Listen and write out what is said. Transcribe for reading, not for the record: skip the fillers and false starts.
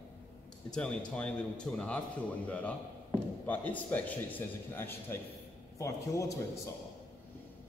It's only a tiny little 2.5 kilowatt inverter, but its spec sheet says it can actually take 5 kilowatts worth of solar.